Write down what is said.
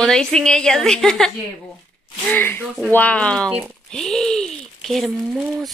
Puedo ir sin ellas. Llevo. Wow. ¡Qué hermoso!